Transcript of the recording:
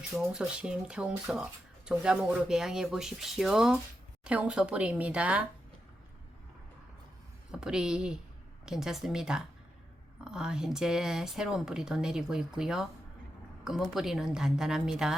주홍소심, 태홍소 종자목으로 배양해 보십시오. 태홍소 뿌리입니다. 뿌리 괜찮습니다. 현재 새로운 뿌리도 내리고 있고요. 검은 뿌리는 단단합니다.